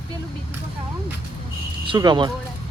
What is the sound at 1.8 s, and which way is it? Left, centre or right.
Speech, centre.